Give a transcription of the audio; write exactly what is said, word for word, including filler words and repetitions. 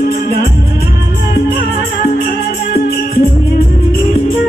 गाणं आलं तालावर.